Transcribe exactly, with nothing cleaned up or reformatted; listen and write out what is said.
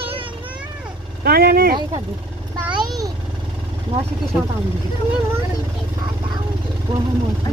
कहाँ जाना है? बाई मौसी के साथ आऊंगी। मौसी के साथ आऊंगी। वो है मौसी।